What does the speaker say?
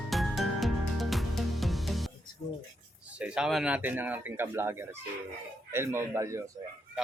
Let's go. So, isama natin ang ating ka-vlogger si Elmo Balyoso.